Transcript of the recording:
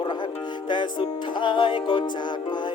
รัก แต่สุดท้ายก็จากไป